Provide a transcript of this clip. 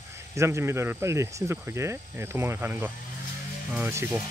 20, 30m를 빨리 신속하게 도망을 가는 것이고.